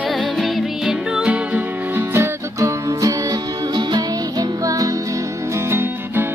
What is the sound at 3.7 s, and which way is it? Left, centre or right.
Music, right.